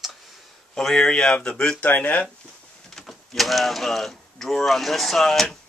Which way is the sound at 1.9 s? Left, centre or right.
Left.